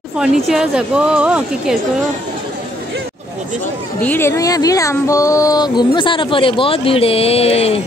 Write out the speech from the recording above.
फर्निचर्सहरूको हो, के केहरूको भिड हेर्नु यहाँ भिड, आम्बो घुम्नु साह्रो पर्यो, बहुत भिड है।